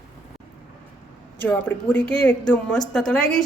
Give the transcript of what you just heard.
જો આપણી પૂરી કેવી એકદમ મસ્ત તળાઈ ગઈ.